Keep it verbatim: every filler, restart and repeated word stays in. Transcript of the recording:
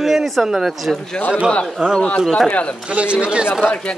Anlayan insanlar neticede. Ha, otur otur. Kılıcını kes bırak.